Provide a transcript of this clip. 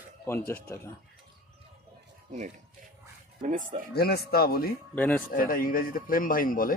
50 টাকা। ভেনেস্তা বলি, ভেনেস্তা। এটা ইংরেজিতে ফ্লেম ভাইন বলে।